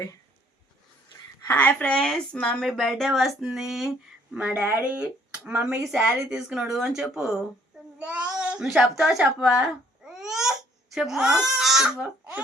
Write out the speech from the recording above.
Hi friends, mummy birthday వస్తుంది. మా daddy మమ్మీకి శారీ తీసుకున్నాడు అని చెప్పు. నువ్వు చెప్తావా చెప్పవా? చెప్పవా చెప్పవా?